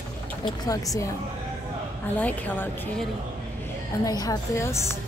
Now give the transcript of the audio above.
It plugs in. I like Hello Kitty. And they have this.